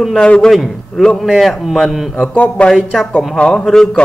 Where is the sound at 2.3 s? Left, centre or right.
Left.